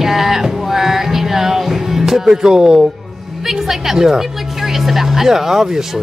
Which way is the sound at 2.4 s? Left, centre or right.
Right.